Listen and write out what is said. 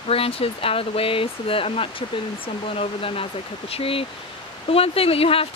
Branches out of the way so that I'm not tripping and stumbling over them as I cut the tree. The one thing that you have